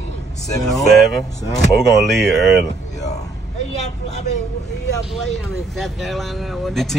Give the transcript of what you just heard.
7. 7. But we're gonna leave early. Yeah. Who y'all playing? I mean, South Carolina or what?